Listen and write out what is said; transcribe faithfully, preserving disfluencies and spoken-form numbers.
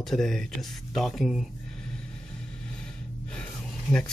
Today, just docking next.